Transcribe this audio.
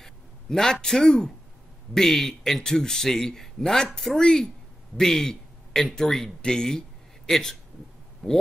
Not 2B and 2C, not 3B and 3D. It's